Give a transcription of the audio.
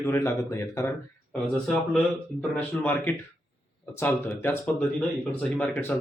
दोरे लागत नाही आहेत, कारण जसं आपलं इंटरनॅशनल मार्केट चालतं त्याच पद्धतीनं इकडचंही मार्केट चालतं.